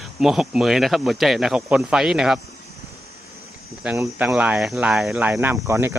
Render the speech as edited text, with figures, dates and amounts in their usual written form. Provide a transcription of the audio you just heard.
หมอกเหมยนะครับ บ่ใจ้นะครับ ควันไฟนะครับ ตังหลายน้ำก่อนนี่ก็